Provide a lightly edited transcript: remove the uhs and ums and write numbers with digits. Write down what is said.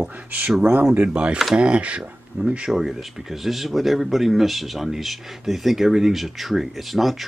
Surrounded by fascia. Let me show you this, because this is what everybody misses on these. They think everything's a tree. It's not.